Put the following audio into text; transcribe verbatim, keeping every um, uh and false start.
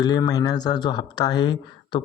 जुलै महिन्याचा जो हप्ता आहे तो.